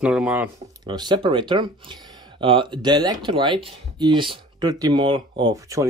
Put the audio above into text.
Normal separator. The electrolyte is 30 mole of